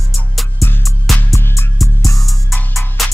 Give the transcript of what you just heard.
(no speech)